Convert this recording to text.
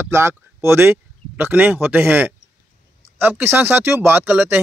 लाख पौधे रखने होते हैं। अब किसान साथियों बात कर लेते हैं।